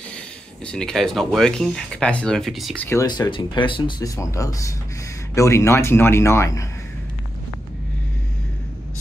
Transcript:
This indicator is not working. Capacity 1156 kilos, 17 persons. This one does. Built in 1999.